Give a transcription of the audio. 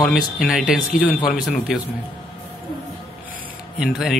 Inheritance की जो information होती है उसमें।